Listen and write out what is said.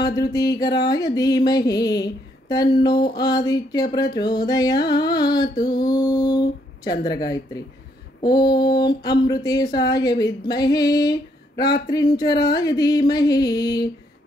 ధృతికరాయ ధీమహి తన్నో ఆదిత్య ప్రచోదయాతు. చంద్రగాయత్రి. ఓం అమృతేశాయ విద్మహే రాత్రించరాయ ధీమహి.